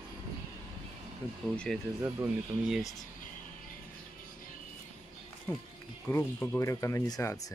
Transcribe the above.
Тут, получается, за домиком есть, ну, грубо говоря, канализация.